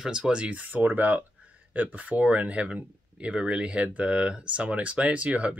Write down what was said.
Difference was you thought about it before and haven't ever really had someone explain it to you. I hope.